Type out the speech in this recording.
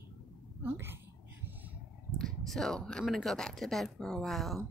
Okay. So I'm going to go back to bed for a while.